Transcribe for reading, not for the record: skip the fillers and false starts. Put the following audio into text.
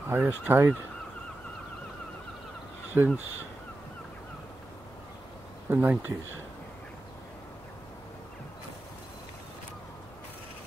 Highest tide since the 90s.